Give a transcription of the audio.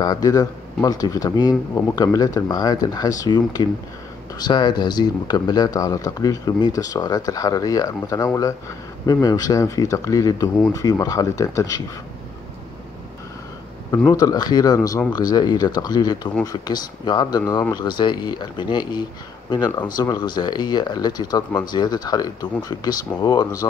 المتعددة، مالتي فيتامين، ومكملات المعادن، حيث يمكن تساعد هذه المكملات على تقليل كمية السعرات الحرارية المتناولة، مما يساهم في تقليل الدهون في مرحلة التنشيف. النقطة الأخيرة، نظام غذائي لتقليل الدهون في الجسم. يعد النظام الغذائي البنائي من الأنظمة الغذائية التي تضمن زيادة حرق الدهون في الجسم، وهو نظام.